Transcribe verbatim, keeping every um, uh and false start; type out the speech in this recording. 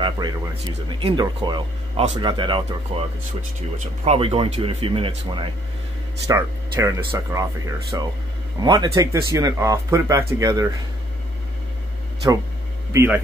Evaporator when it's using the indoor coil. Also got that outdoor coil I can switch to, which I'm probably going to in a few minutes when I start tearing this sucker off of here. So I'm wanting to take this unit off, put it back together to be like